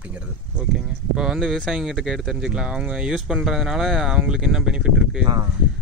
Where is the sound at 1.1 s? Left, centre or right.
Centre.